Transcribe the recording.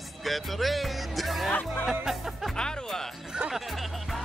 Gatorade! Arwa!